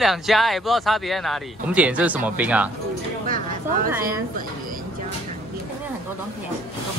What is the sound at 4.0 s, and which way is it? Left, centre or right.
Speech, right.